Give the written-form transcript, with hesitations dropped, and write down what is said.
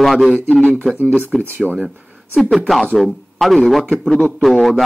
Trovate il link in descrizione. Se per caso avete qualche prodotto da